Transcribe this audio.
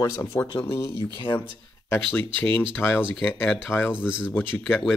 Unfortunately, you can't actually change tiles, you can't add tiles. This is what you get with.